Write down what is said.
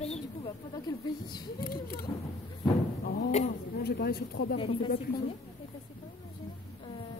Du coup, bah, pas dans quel pays je suis. Oh, non, j'ai parié sur 3 barres, t'en fais pas plus. Combien? Elle est passée combien, Magena?